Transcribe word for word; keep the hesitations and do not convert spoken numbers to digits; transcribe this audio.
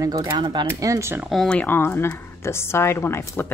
Gonna go down about an inch and only on this side when I flip it.